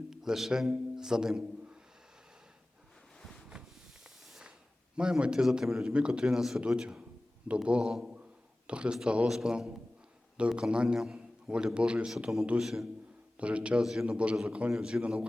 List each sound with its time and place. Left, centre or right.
0.1 s a man's voice: centre
3.5 s a sound: centre
4.9 s a man's voice: centre
12.5 s a man's voice: centre
13.4 s a man's voice: centre
13.8 s a man's voice: centre
14.3 s a man's voice: centre